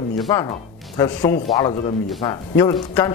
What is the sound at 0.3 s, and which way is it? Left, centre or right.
Speech, centre.